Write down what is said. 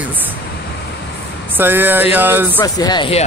So yeah, guys. Express your hair here.